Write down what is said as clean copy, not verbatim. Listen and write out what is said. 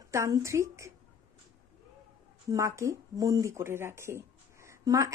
তান্ত্রিক মাকে বন্দি করে রাখে। মা।